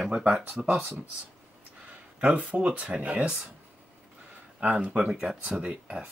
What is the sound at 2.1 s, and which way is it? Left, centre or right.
Speech, right.